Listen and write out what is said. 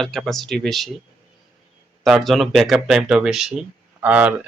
Capacity বেশি, তার জন্য ব্যাকআপ টাইমটাও বেশি। আর।